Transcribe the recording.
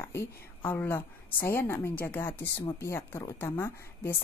Allah. Saya nak menjaga hati semua pihak, terutama.